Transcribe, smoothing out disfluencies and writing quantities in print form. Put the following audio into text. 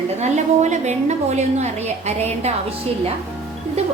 നല്ലപോലെ വെണ്ണ പോലെയൊന്നും അരയേണ്ട ആവശ്യമില്ല. ഇത്.